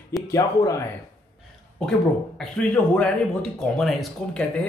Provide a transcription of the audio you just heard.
ये क्या हो रहा है? Okay bro, actually जो हो रहा है ना ये बहुत ही कॉमन है, इसको हम कहते हैं।